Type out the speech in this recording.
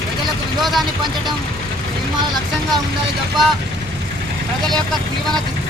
ప్రజలకు వినోదాన్ని పంచడం సినిమాల లక్ష్యంగా ఉండాలి తప్ప ప్రజల యొక్క జీవన.